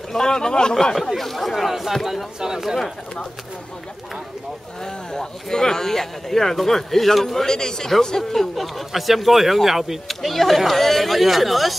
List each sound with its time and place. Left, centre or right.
0.1 s speech: centre
1.1 s speech: centre
1.7 s speech: centre
5.1 s speech: left
8.2 s speech: centre
10.0 s speech: centre